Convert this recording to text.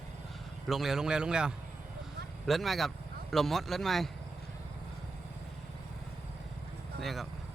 ลงเร็วลงเร็วลงเร็ว เลื่อนมากับลมมดเลื่อนมา นี่ครับ